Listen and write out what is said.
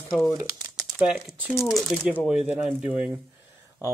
Code back to the giveaway that I'm doing.